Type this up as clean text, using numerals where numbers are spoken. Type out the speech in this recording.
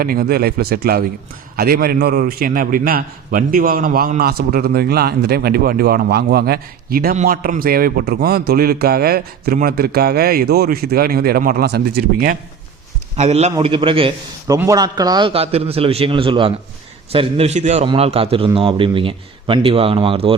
நீங்கள் வந்து லைஃப்பில் செட்டில் ஆவீங்க. அதே மாதிரி இன்னொரு ஒரு விஷயம் என்ன அப்படின்னா, வண்டி வாகனம் வாங்கணும்னு ஆசைப்பட்டு இருந்தவங்களாம் இந்த டைம் கண்டிப்பாக வண்டி வாகனம் வாங்குவாங்க. இடமாற்றம் தேவைப்பட்டிருக்கும். தொழிலுக்காக, திருமணத்திற்காக, ஏதோ ஒரு விஷயத்துக்காக நீங்கள் வந்து இடமாற்றம்லாம் சந்திச்சிருப்பீங்க. அதெல்லாம் முடிஞ்ச பிறகு ரொம்ப நாட்களாக காத்திருந்த சில விஷயங்கள்னு சொல்லுவாங்க. சார் இந்த விஷயத்துக்காக ரொம்ப நாள் காத்திருந்தோம் அப்படிம்பீங்க. வண்டி வாகனம் வாங்குறது. ஒரு